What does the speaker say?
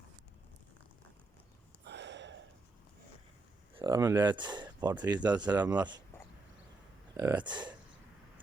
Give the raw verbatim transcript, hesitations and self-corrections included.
Selam millet. Portekiz'den selamlar. Evet.